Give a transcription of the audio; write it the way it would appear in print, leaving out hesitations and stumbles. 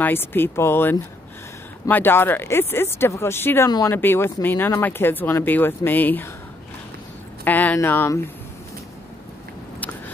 Nice people. And my daughter, it's difficult. She doesn't want to be with me. None of my kids want to be with me. And